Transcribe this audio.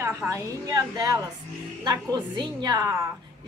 A rainha delas, na cozinha.